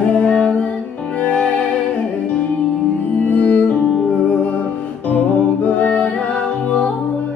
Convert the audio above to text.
Haven't met you. Oh, but I want.